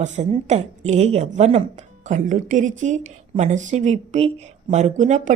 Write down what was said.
వసంత లే యవ్వనం కళ్ళు తెరిచి మనసు విప్పి మరుగున.